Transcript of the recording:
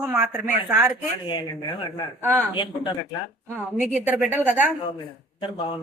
మాత్రమే సార్కి. మేడం అట్లా ఏం అట్లా. మీకు ఇద్దరు బిడ్డలు కదా? మేడం, ఇద్దరు బాగున్నారు.